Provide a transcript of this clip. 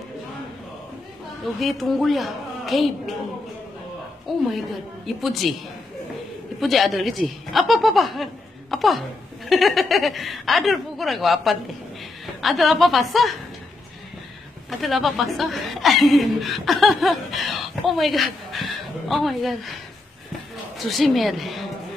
여기 동굴이야. Cave. Oh my God. 이쁘지? 이쁘지, 아들, 그지? 아빠, 봐봐. 아빠. 아들 보고라고, 아빠한테. 아들, 아빠 봤어? 아들, 아빠 봤어? Oh my God. Oh my God. 조심해야 돼.